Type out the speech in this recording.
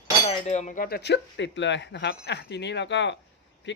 ถ้าไดเดิมมันก็จะชึดติดเลยนะครับอ่ะทีนี้เราก็พลิก